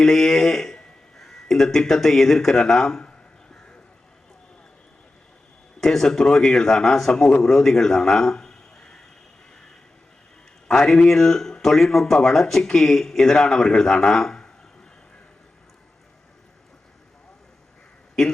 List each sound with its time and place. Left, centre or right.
0.0 s a man's voice: centre
3.0 s a sound: centre
5.8 s a man's voice: centre
10.7 s a man's voice: centre